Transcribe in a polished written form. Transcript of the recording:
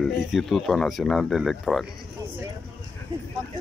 Instituto Nacional Electoral.